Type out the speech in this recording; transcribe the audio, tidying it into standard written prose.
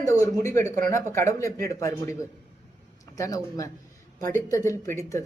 இந்த ஒரு முடிவு எடுக்கிறோன்னா அப்போ கடவுள் எப்படி எடுப்பார் முடிவு? அதானே உண்மை. படித்ததில் பிடித்தது.